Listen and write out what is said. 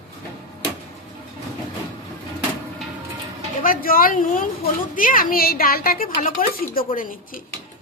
এবার জল, নুন, হলুদ দিয়ে আমি এই ডালটাকে ভালো করে সিদ্ধ করে নিচ্ছি।